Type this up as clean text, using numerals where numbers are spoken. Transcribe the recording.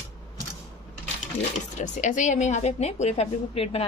ये इस तरह से। ऐसे ही हमें यहाँ पे अपने पूरे फैब्रिक को प्लेट बना।